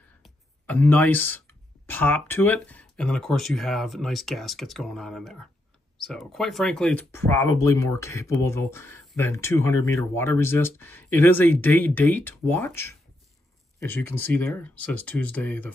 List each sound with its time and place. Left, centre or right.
0.2 s speech: centre